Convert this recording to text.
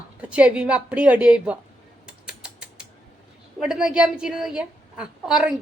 ചെവി അപ്പടി കടിയായിപ്പോ. ഇങ്ങോട്ട് നോക്കിയാ, അമ്മച്ചീനെ നോക്കിയാ. ആ, ഉറങ്ങി.